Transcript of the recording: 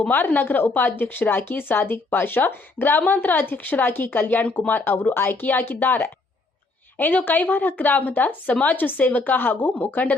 ಕುಮಾರ್, ನಗರ ಉಪಾಧ್ಯಕ್ಷರಾಗಿ ಸಾದಿಕ್ ಪಾಷಾ, ಗ್ರಾಮಾಂತರ ಅಧ್ಯಕ್ಷರಾಗಿ ಕಲ್ಯಾಣ್ ಕುಮಾರ್ ಅವರು ಆಯ್ಕೆಯಾಗಿದ್ದಾರೆ ಎಂದು ಕೈವಾರ ಗ್ರಾಮದ ಸಮಾಜ ಸೇವಕ ಹಾಗೂ ಮುಖಂಡರ.